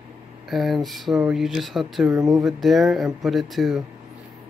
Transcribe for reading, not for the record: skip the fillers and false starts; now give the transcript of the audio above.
And so you just have to remove it there and put it to.